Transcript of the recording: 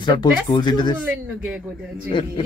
Not pull schools into this. In Nugegoda, Jimmy.